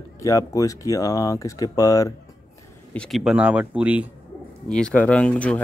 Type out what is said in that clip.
कि आपको इसकी आंख, इसके पर, इसकी बनावट पूरी, ये इसका रंग जो है।